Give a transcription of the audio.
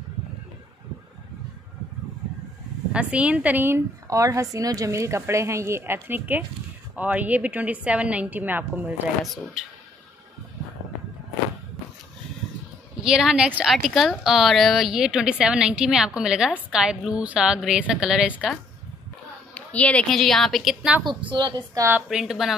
हसीन तरीन और हसीनो जमील कपड़े हैं ये एथनिक के, और ये भी 2790 में आपको मिल जाएगा सूट। ये रहा नेक्स्ट आर्टिकल और ये 2790 में आपको मिलेगा। स्काई ब्लू सा ग्रे सा कलर है इसका। ये देखें जी यहाँ पे कितना खूबसूरत इसका प्रिंट बना।